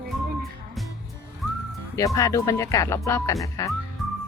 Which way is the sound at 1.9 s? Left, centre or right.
Centre.